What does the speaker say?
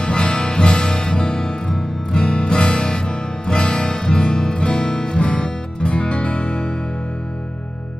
(no speech)